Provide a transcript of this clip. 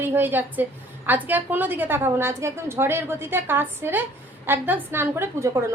হয়ে যাচ্ছে। আজকে আর কোনো দিকে তাকাবো না, আজকে একদম ঝড়ের গতিতে কাজ সেরে একদম স্নান করে পুজো করে নেবো।